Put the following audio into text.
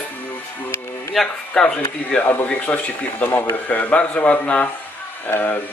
Jak w każdym piwie albo w większości piw domowych bardzo ładna.